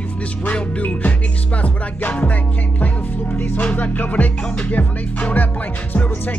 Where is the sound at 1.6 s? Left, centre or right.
Left.